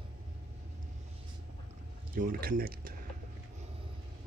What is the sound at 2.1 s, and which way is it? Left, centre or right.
Speech, right.